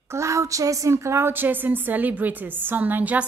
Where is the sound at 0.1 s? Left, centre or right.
Right.